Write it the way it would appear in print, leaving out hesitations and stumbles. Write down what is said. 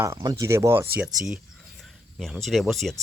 มันสิได้บ่เสียดสี เนี่ยมันสิได้บ่เสียด